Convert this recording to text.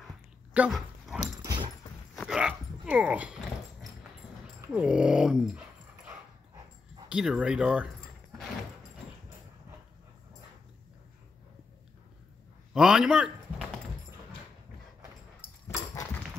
Go. Oh. Oh. Get a radar. On your mark.